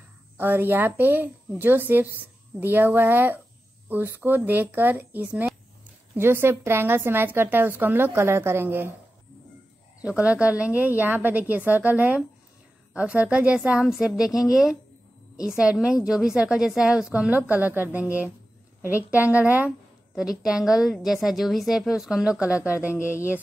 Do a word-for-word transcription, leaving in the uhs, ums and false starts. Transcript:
और यहाँ पे जो शेप्स दिया हुआ है उसको देखकर इसमें जो शेप ट्रायंगल से मैच करता है उसको हम लोग कलर करेंगे। जो कलर कर लेंगे। यहाँ पर देखिए सर्कल है, अब सर्कल जैसा हम शेप देखेंगे इस साइड में जो भी सर्कल जैसा है उसको हम लोग कलर कर देंगे। रेक्टेंगल है तो रेक्टेंगल जैसा जो भी शेप है उसको हम लोग कलर कर देंगे। ये।